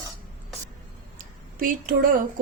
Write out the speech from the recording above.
पीठ थोडं.